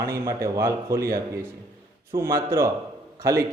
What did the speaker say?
પાણી માટે વાલ ખોલી આપીએ છીએ. શું માત્ર ખાલી?